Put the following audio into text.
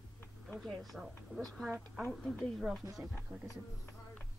Okay, so this pack, I don't think these were all from the same pack, like I said.